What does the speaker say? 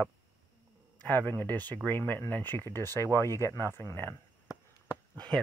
Having a disagreement, and then she could just say, well, you get nothing then. You